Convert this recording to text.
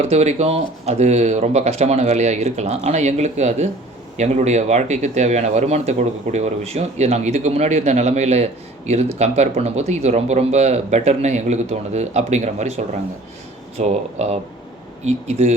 பொறுத்த வரைக்கும் அது ரொம்ப கஷ்டமான வேலையாக இருக்கலாம். ஆனால் எங்களுக்கு அது எங்களுடைய வாழ்க்கைக்கு தேவையான வருமானத்தை கொடுக்கக்கூடிய ஒரு விஷயம். இது நாங்கள் இதுக்கு முன்னாடி இருந்த நிலமையில இருந்து கம்பேர் பண்ணும்போது இது ரொம்ப ரொம்ப பெட்டர்னு எங்களுக்கு தோணுது அப்படிங்கிற மாதிரி சொல்கிறாங்க. ஸோ இது.